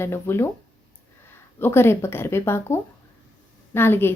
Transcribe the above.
నువ్వులు, ఒక రెబ్బ కరివేపాకు, 4-5.